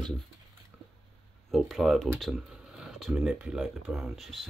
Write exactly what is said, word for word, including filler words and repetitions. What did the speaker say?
More pliable to, to manipulate the branch, you see.